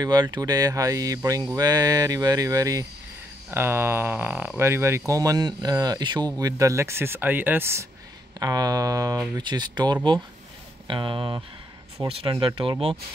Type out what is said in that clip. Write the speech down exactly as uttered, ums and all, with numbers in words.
Well, today I bring very very very uh, very very common uh, issue with the Lexus I S, uh, which is turbo, uh, four cylinder turbo.